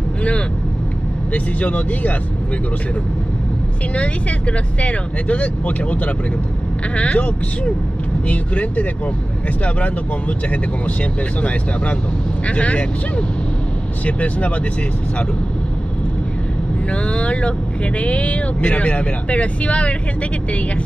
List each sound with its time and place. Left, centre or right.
1.3 s speech: left
3.9 s speech: left
16.9 s speech: left